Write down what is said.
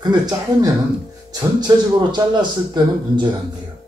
근데 자르면은 전체적으로 잘랐을 때는 문제가 안 돼요.